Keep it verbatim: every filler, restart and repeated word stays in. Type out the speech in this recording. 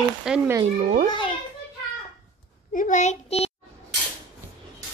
And many more.